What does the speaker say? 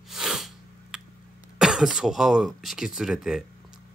ソファを引き連れて。